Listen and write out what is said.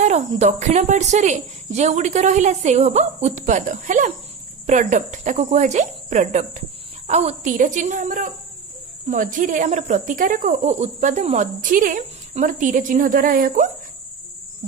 ଦକ୍ଷିଣ ପାର୍ଶ୍ୱରେ ଯେଉଁଗୁଡ଼ିକ ରହିଲା ସେ ହେବ ଉତ୍ପାଦ, ହେଲା, ପ୍ରଡକ୍ଟ, ତାକୁ କୁହାଯାଏ ପ୍ରଡକ୍ଟ। ଆଉ ତୀର ଚିହ୍ନ ଆମର ମଝିରେ, ଆମର ପ୍ରତିକାରକ ଓ ଉତ୍ପାଦ ମଝିରେ ଆମର ତୀର ଚିହ୍ନ ଦ୍ୱାରା ଏହାକୁ।